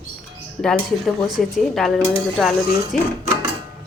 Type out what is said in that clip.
ডাল সিদ্ধ বসিয়েছি, ডালের মধ্যে দুটো আলু দিয়েছি।